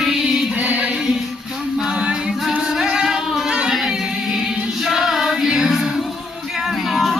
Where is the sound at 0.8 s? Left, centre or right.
Centre.